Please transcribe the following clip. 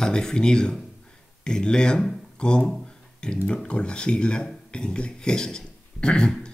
Definido en LEAN con la sigla en inglés, GSS.